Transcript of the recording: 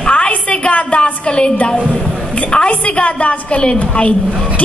Ай сега, даскале, ай сега, даскале, дай.